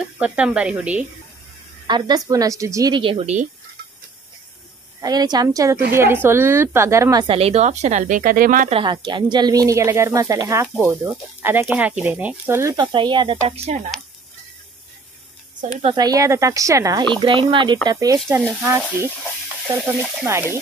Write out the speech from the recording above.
ಕೊತ್ತಂಬರಿ ಹುಡಿ, ಅರ್ಧ ಸ್ಪೂನಷ್ಟು ಜೀರಿಗೆ ಹುಡಿ, ಹಾಗೆಯೇ ಚಮಚದ ತುದಿಯಲ್ಲಿ ಸ್ವಲ್ಪ ಗರಂ ಮಸಾಲೆ, ಇದು ಆಪ್ಷನಲ್, ಬೇಕಾದರೆ ಮಾತ್ರ ಹಾಕಿ. ಅಂಜಲ್ ಮೀನಿಗೆಲ್ಲ ಗರಂ ಮಸಾಲೆ ಹಾಕ್ಬೋದು, ಅದಕ್ಕೆ ಹಾಕಿದ್ದೇನೆ. ಸ್ವಲ್ಪ ಫ್ರೈ ಆದ ತಕ್ಷಣ ಈ ಗ್ರೈಂಡ್ ಮಾಡಿಟ್ಟ ಪೇಸ್ಟನ್ನು ಹಾಕಿ ಸ್ವಲ್ಪ ಮಿಕ್ಸ್ ಮಾಡಿ.